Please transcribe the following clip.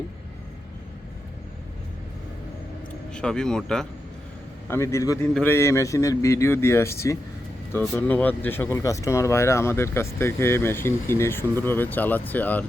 সবই মোটা। আমি দীর্ঘদিন ধরে এই মেশিনের ভিডিও দিয়ে আসছি। তো ধন্যবাদ যে সকল কাস্টমার ভাইরা আমাদের কাছ থেকে মেশিন কিনে সুন্দরভাবে চালাচ্ছে আর।